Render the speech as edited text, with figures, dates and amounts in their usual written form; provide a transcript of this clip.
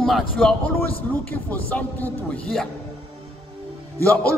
Much. You are always looking for something to hear. You are